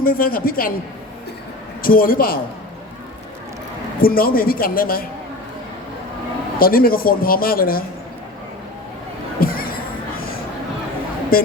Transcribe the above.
เป็นแฟนคลับพี่กัน ชัวร์หรือเปล่า คุณร้องเพลงพี่กันได้ไหม ตอนนี้ไมโครโฟนพร้อมมากเลยนะ